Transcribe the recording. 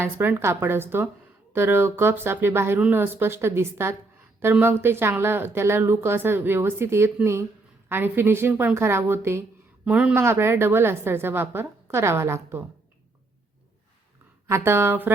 Transparent कापड असतो, तर कप्स आपले बाहेरून स्पष्ट दिसतात, तर मग ते चांगला त्याला लुक असं व्यवस्थित येत नाही आणि फिनिशिंग पण खराब होते. म्हणून मग आपल्याला डबल अस्तरचा वापर करावा लागतो. आता.